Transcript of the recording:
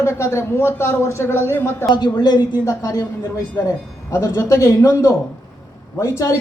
ಬೇಕಾದ್ರೆ 36 ವರ್ಷಗಳಲ್ಲಿ ಮತ್ತೆ ಆಗಿ ಒಳ್ಳೆ ರೀತಿಯಿಂದ ಕಾರ್ಯವನ್ನು ನಿರ್ವಹಿಸಿದ್ದಾರೆ. ಅದರ ಜೊತೆಗೆ ಇನ್ನೊಂದು ವೈಚಾರಿಕ.